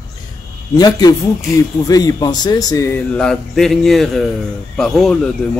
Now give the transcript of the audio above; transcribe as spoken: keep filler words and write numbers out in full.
Il n'y a que vous qui pouvez y penser, c'est la dernière euh, parole de.